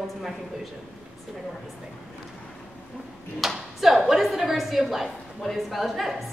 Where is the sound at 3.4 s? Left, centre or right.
Centre.